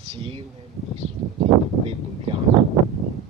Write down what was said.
Ціле місто, там ті видно плями.